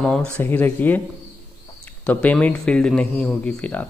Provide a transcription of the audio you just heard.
Amount सही रखिए तो पेमेंट फील्ड नहीं होगी फिर आप।